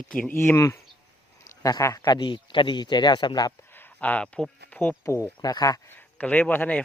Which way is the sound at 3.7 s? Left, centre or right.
Left.